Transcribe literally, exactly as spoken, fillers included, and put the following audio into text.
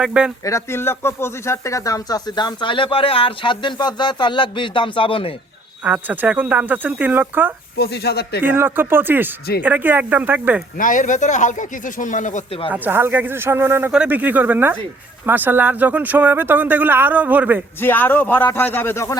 রাখবেন? এটা তিন লক্ষ পঁচিশ হাজার টাকা দাম চাচ্ছি। দাম চাইলে পারে আর সাত দিন পাঁচ যায় চার লাখ বিশ দাম চাবো নে। আচ্ছা আচ্ছা, এখন দাম চাচ্ছেন তিন লক্ষ পঁচিশ হাজার টাকা। তিন লক্ষ পঁচিশ। জি। এটা কি একদম থাকবে? না, এর ভেতরে হালকা কিছু সম্মান করতে পারবো। আচ্ছা, হালকা কিছু সম্মাননা করে বিক্রি করবেন না? জি। মাশাআল্লাহ। আর যখন সময় হবে তখন তো এগুলো আরো ভরবে। জি, আরো ভরাট হয়ে যাবে তখন।